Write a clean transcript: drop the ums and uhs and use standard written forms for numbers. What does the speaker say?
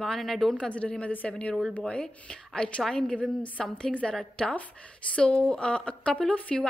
And I don't consider him as a 7-year-old boy. I try and give him some things that are tough. So a couple of few.